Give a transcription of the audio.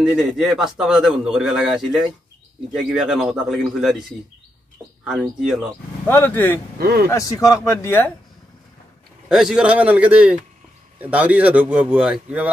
এতিয়া 5টা বজাতে বন্ধ কৰিব লগা আছিলে, এতিয়া কিবাকে 9টাক লেকিন খোলা দিছি, শান্তি অলপ। অ লতি, শিখৰ এক প্লেট দিয়ে। এই শিখৰ খাব নালাগে দে, দাউৰি আছে ধ বুৱা বুৱাই কিবা।